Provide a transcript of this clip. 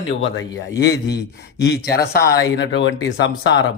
ఇవ్వదయ్యా. ఏది? ఈ చెరసాలైనటువంటి సంసారం.